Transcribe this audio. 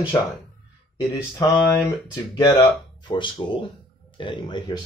Sunshine. It is time to get up for school. Yeah, you might hear